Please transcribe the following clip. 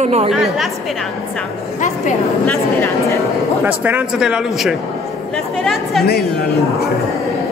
No, la speranza. La speranza. La speranza. La speranza della luce. La speranza nella luce.